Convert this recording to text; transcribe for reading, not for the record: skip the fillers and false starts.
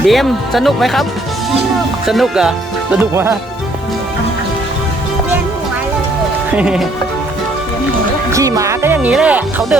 บีมสนุกไหมครับ สนุกเหรอสนุกมาก เวียนหัวเลย ขี่ม้าก็อย่างนี้แหละเขาเดิน